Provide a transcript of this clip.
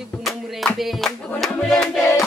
Kuno mulembe. Kuno mulembe.